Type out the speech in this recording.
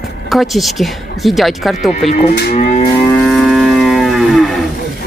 Качечки їдять картопельку.